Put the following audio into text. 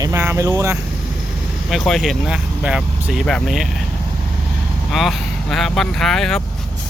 มาไม่รู้นะ ไม่ค่อยเห็นนะ แบบสีแบบนี้ เอานะฮะบั้นท้ายครับ